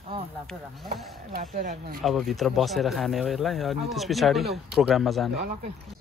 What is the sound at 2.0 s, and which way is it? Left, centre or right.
Speech, centre.